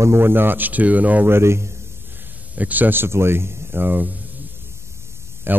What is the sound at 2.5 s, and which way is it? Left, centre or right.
A man's voice, right.